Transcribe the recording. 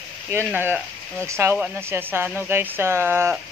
Yun, nagsawa na siya sa ano guys, sa